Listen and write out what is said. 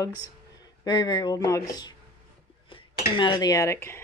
Mugs. Very, very old mugs. Came out of the attic.